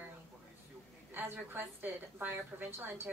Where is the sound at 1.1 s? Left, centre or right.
Right.